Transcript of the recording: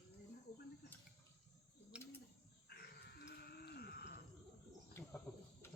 Uban na ka. Uban na.